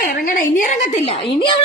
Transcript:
ഇറങ്ങണ, ഇനി ഇറങ്ങത്തില്ല. ഇനി അവൾ.